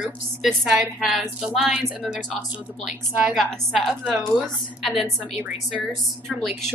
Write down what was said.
This side has the lines, and then there's also the blank side. I got a set of those, and then some erasers from Lakeshore.